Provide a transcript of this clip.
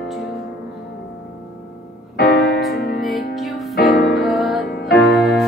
Do to make you feel alive.